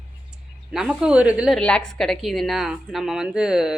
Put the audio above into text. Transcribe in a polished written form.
நமக்கு ஒரு இதில் ரிலாக்ஸ் கிடைக்கிதுன்னா நம்ம வந்து.